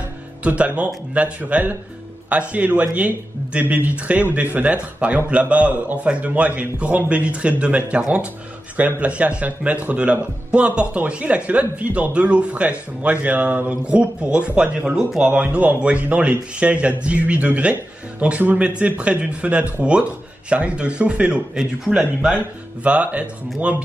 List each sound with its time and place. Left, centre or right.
0.4 s speech: right
21.5 s speech: centre
22.8 s speech: right